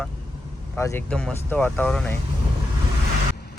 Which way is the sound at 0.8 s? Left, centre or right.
Centre.